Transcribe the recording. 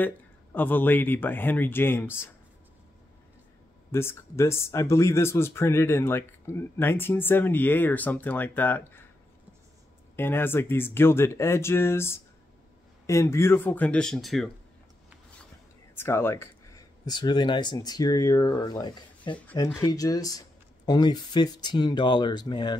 Of a Lady by Henry James. This I believe this was printed in like 1978 or something like that, and has like these gilded edges, in beautiful condition too. It's got like this really nice interior or like end pages. Only $15, man.